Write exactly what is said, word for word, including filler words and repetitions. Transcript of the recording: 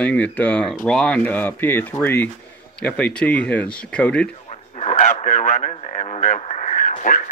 Thing that uh, Ron, uh, P A three F A T has coded. He's out there running, and uh, we're